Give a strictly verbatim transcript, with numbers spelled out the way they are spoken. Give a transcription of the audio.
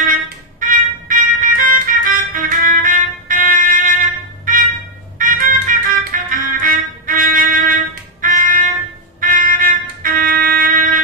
(no speech)